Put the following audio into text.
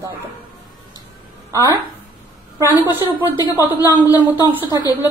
আর প্রাণী কোষের উপর দিকে কতগুলো আঙ্গুলের মতো অংশ থাকে, এগুলো।